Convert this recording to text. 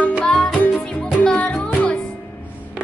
Sibuk terus.